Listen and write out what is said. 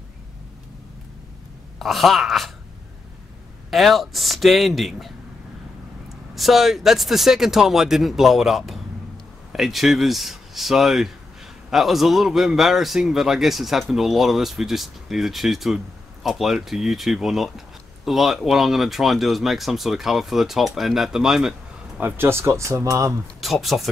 Aha! Outstanding. So that's the second time I didn't blow it up. Hey tubers, so that was a little bit embarrassing, but I guess it's happened to a lot of us. We just either choose to upload it to YouTube or not. Like, what I'm going to try and do is make some sort of cover for the top, and at the moment I've just got some tops off the